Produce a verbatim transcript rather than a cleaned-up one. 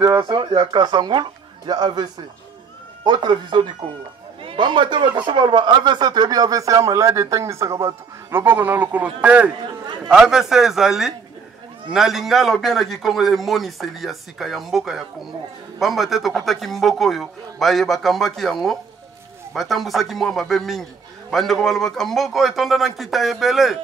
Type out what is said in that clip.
Fédération ya Kasangulu ya A V C, Autre Vision du Congo. Pamba te bato so baloba A V C, toyebi A V C ya maladi etengisaka bato loboko na lokolo te. A V C ezali na lingala obia na kikongo emoniseli ya sika ya mboka ya Congo. Pamba te tokutaki mboka oyo baye bakambaki yango batambusaki mwa mabe mingi. Bandeko balobaka mboka oyo etonda na nkita ebele.